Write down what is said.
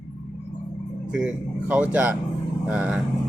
คือเขาจะ